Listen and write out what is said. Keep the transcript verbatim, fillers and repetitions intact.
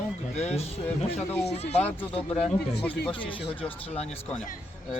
Gdyż e, posiadał bardzo dobre możliwości, jeśli chodzi o strzelanie z konia.